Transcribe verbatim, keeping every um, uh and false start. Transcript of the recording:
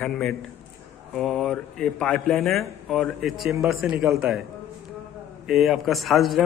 Handmade. और ये pipeline है और ये चेम्बर से निकलता है। ये आपका सर्ज।